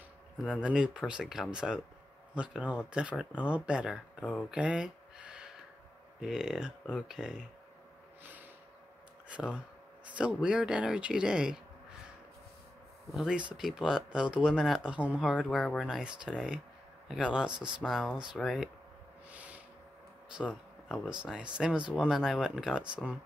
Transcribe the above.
And then the new person comes out looking all different and all better. Okay? Yeah, okay. So, still weird energy day. Well, at least the people at the women at the Home Hardware were nice today. I got lots of smiles, right? So, that was nice. Same as the woman I went and got some.